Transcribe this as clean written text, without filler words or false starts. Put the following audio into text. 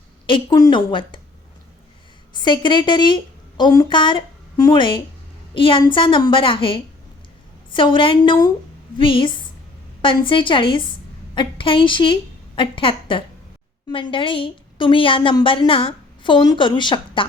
89. Secretary Omkar मुळे यांचा number आहे 9420458878. मंडळी, तुम्ही या नंबरना फोन करू शकता.